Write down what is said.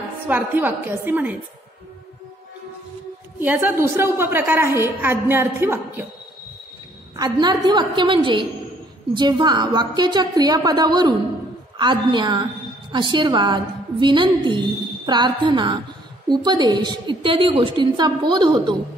स्वार्थी वाक्य असे म्हणायचं. याचा दुसरा उपप्रकार आहे आज्ञार्थी वाक्य. आज्ञार्थी वाक्य म्हणजे जेव्हा वाक्याच्या क्रियापदावरून आज्ञा, आशीर्वाद, विनंती, प्रार्थना, उपदेश इत्यादी गोष्टींचा बोध होतो.